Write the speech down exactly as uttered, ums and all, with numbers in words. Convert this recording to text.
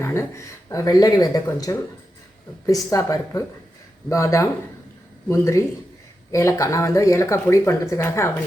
நான் வெள்ளரி விதை கொஞ்சம், பிஸ்தா பருப்பு, பாதாம், முந்திரி, ஏலக்காய். நான் வந்து ஏலக்காய் பொடி பண்ணுறதுக்காக அவன்.